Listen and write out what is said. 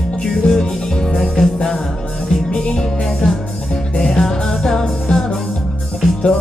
急に逆さまに見えた。出会ったあの。